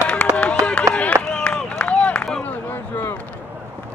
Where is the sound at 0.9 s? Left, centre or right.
Centre.